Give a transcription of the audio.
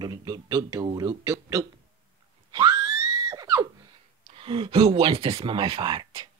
Who wants to smell my fart?